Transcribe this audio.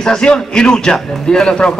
Y lucha. Del Día de los Trabajadores.